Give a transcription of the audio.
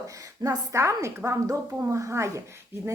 Наставник вам допомагає.